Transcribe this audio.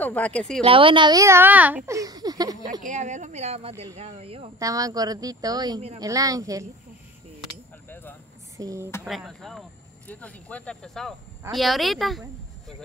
Va que sí. La buena vida va. Aquella vez lo miraba más delgado yo. Está más gordito hoy, el Ángel. Sí. Sí. 150 pesado. ¿Y ahorita?